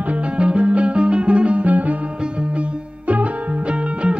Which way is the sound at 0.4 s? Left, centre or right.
Right.